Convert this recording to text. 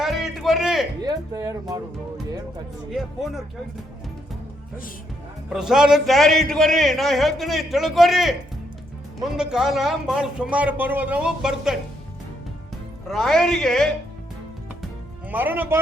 ತಯಾರಿ ಇಟ್ಕೊರ್ರಿ. ಏನ್ ತಯಾರು ಮಾಡುದು, ಏನ್ ಕಥೆ? ಪ್ರಸಾದ ತಯಾರಿ ಇಟ್ಕೊರ್ರಿ, ನಾ ಹೇಳ್ತೀನಿ ತಿಳ್ಕೊರಿ. ಮುಂದೆ ಕಾಲ ಭಾಳ ಸುಮಾರು ಬರುವುದವು ಬರ್ತೈತಿ. ರಾಯರಿಗೆ ಮರಣ.